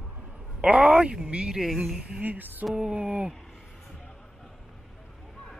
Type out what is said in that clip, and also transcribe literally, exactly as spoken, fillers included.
¡Ay, miren eso!